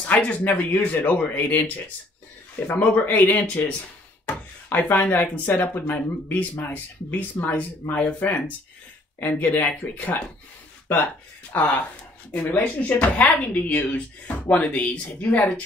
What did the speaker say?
I just never use it over 8 inches. If I'm over 8 inches, I find that I can set up with my Biesmeyer fence and get an accurate cut. But in relationship to having to use one of these, if you had a